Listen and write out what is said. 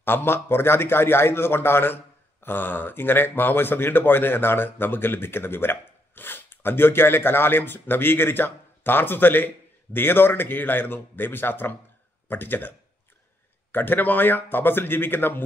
അമ്മ പുറജാതിക്കാരി ആയിരുന്നത് കൊണ്ടാണ് ഇങ്ങനെ മാമോദിസ നീണ്ടുപോയത് എന്നാണ് നമുക്ക് ലഭിക്കുന്ന വിവരം. അന്ത്യോക്യയിലെ കലാലയം നവീകരിച്ച താർസുസിലെ ദിയദോറിന് കീഴിലായിരുന്നു ദൈവശാസ്ത്രം പഠിച്ചത്. കഠിനമായ തപസ്സിൽ ജീവിക്കുന്ന